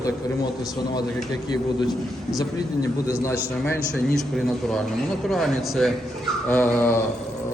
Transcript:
Ремонтних свиноматок, які будуть запліднені, буде значно менше, ніж при натуральному. Натуральні — це